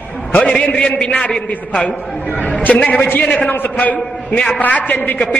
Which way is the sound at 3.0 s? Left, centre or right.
Left.